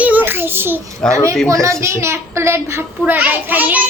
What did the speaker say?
খাইছি। আমি আরো ডিম খাইছে। কোনোদিন এক প্লেট ভাত পুরাটাই খাইনি।